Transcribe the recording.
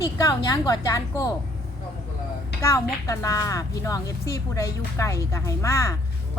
ที่ 9หยังก่อจานโก้ 9 มกรา 9 มกราพี่น้อง FC ผู้ใดอยู่ไกลก็ให้มา